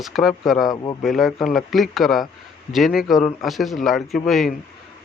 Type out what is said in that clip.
Subscribe करा व bell आयकॉनला क्लिक करा, जेणेकरून असेच लाडकी बहीण.